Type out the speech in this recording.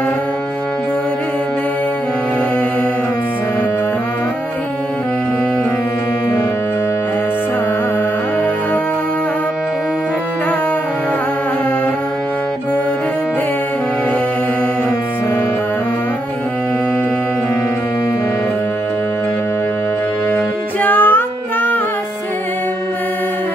गुरुदेव सहाई, ऐसा पूरा गुरुदेव सहाई। जाका।